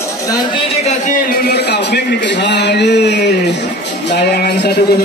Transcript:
Nanti dikasih lulur kambing nih. Nah, ini layangan 1.